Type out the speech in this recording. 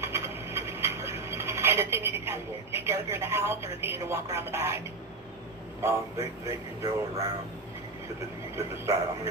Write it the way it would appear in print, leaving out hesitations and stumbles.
And does he need to come and go through the house, or does he need to walk around the back? They can go around to the side. I'm going to